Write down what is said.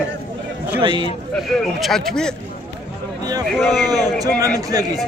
40. وبشحال تبيع؟ يا خويا أنتم مع من تلاقيت.